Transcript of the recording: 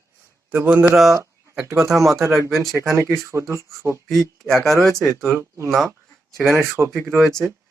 তো বন্ধুরা, একটা কথা মাথায় রাখবেন, সেখানে কি শুধু শফিক একা রয়েছে? তো না, সেখানে শফিক রয়েছে।